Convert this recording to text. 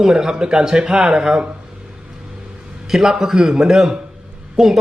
นะครับด้วยการใช้ผ้านะครับ เคล็ดลับก็คือเหมือนเดิม กุ้ง